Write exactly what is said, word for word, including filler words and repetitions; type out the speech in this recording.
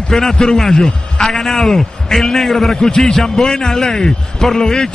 Campeonato uruguayo. Ha ganado el negro de la cuchilla en buena ley por lo hecho.